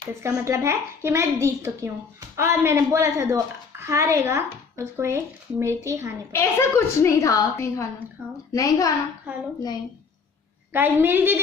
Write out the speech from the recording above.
तो इसका मतलब है कि मैं जीत चुकी हूँ। और मैंने बोला था दो हारेगा उसको एक मिर्ची खाने पर। ऐसा कुछ नहीं था। नहीं खाना, खाओ। नहीं खाना, खा लो। नहीं। गाइस मेरी दीदी।